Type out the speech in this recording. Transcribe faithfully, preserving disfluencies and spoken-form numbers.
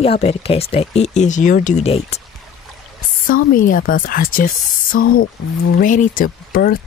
Y'all better catch that. It is your due date. So many of us are just so ready to birth.